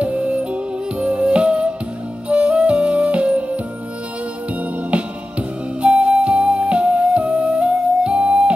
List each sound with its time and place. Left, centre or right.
0.0 s music: right
5.8 s music: right